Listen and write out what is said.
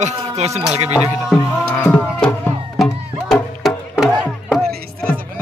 কচোন ভালকে ভিডিঅ' কেইটা।